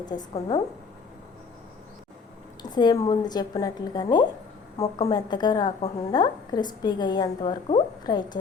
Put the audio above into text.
చేసుకుందాం. సేమ్ ముందు చెప్పినట్లుగానే ముక్క మెత్తగా రాకుండా క్రిస్పీగా అయ్యేంత వరకు ఫ్రై.